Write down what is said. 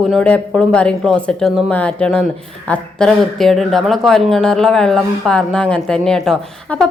എപ്പോഴും പറയും ക്ലോസറ്റ് ഒന്നും മാറ്റണമെന്ന്, അത്ര വൃത്തികേടുണ്ട്. നമ്മളെ കോൽക്കിണറിലെ വെള്ളം പാർന്നാൽ അങ്ങനെ തന്നെ കേട്ടോ. അപ്പോൾ.